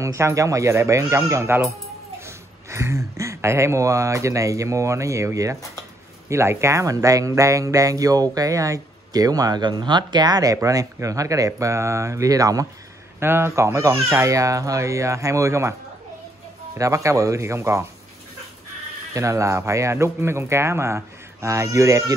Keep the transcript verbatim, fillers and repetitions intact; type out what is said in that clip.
Sáu con trống mà giờ để bảy con trống cho người ta luôn. Tại thấy mua trên này mua nó nhiều vậy đó. Với lại cá mình đang đang đang vô cái kiểu mà gần hết cá đẹp rồi anh em, gần hết cá đẹp uh, ly đồng á. Nó còn mấy con size uh, hơi hai mươi không à. Người ta bắt cá bự thì không còn. Cho nên là phải đút mấy con cá mà à, vừa đẹp vừa.